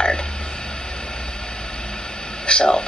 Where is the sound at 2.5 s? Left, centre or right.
Centre.